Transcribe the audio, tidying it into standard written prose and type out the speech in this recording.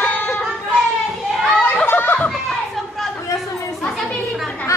So proud of you. Sabihin ko na.